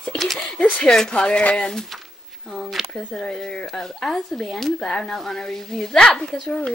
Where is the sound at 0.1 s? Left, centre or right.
Centre.